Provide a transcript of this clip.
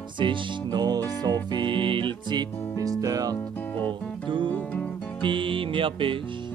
Es ist noch so viel Zeit bis dort, wo du bei mir bist.